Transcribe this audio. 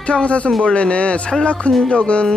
태왕사슴벌레는 산락 흔적은